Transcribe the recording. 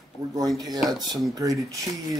We're going to add some grated cheese.